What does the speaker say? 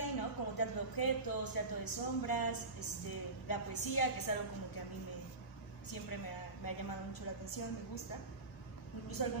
¿No? Como teatro de objetos, teatro de sombras, la poesía, que es algo como que a mí siempre me ha llamado mucho la atención, me gusta. Incluso algunos